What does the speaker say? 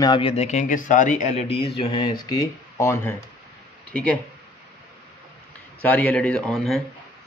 आप ये देखें कि सारी LEDs जो हैं इसकी ऑन हैं, ठीक है, सारी LEDs on हैं।